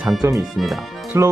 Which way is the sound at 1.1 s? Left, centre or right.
Right.